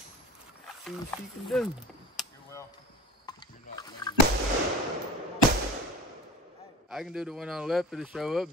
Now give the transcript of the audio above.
See what she can do. I can do the one on the left to show up.